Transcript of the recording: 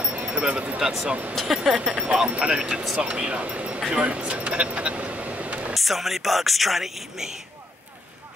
Whoever did that song. Well, I know who did the song, but you know, who owns it. So many bugs trying to eat me.